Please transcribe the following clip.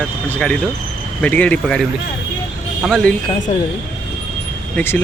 Friends ಗಾಡಿ ಇದು Betageri depot ಗಾಡಿ ನೋಡಿ. ಆಮೇಲೆ ಇಲ್ಲಿ ಕಾಣಿಸ್ತಾ ಇದೆ ಗಾಡಿ. ನೆಕ್ಸ್ಟ್ ಇಲ್ಲಿ.